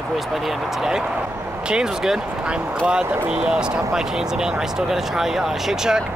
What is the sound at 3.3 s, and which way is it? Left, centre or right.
Speech, centre.